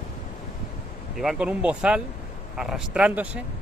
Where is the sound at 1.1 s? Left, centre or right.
Centre.